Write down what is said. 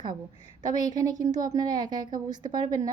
খাবো। তবে এখানে কিন্তু আপনারা একা একা বসতে পারবেন না।